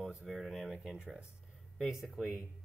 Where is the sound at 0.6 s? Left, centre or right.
Centre.